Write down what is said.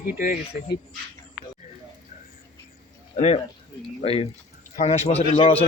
Hit হয়ে গেছে, hit. মানে ওই ফাঙ্গাস মাছের লড়াচড়া।